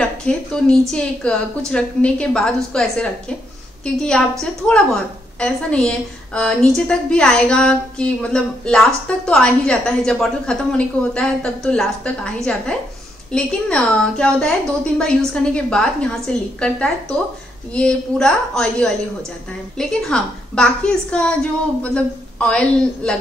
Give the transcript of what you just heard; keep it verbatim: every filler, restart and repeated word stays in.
रखे तो नीचे एक कुछ रखने के बाद उसको ऐसे रखें, क्योंकि आपसे थोड़ा बहुत, ऐसा नहीं है नीचे तक भी आएगा कि मतलब लास्ट तक तो आ ही जाता है, जब बॉटल खत्म होने को होता है तब तो लास्ट तक आ ही जाता है। लेकिन आ, क्या होता है दो तीन बार यूज करने के बाद यहाँ से लीक करता है तो ये पूरा ऑयली ऑयली हो जाता है। लेकिन हाँ, बाकी इसका जो मतलब ऑयल लगा।